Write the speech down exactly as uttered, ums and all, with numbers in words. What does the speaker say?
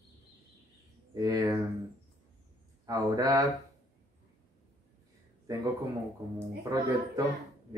Eh, ahora tengo como, como un proyecto.